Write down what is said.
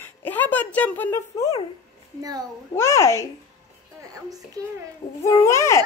How about jump on the floor? No. Why? I'm scared. For what?